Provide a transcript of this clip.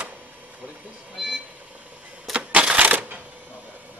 What is this, Michael? No, that.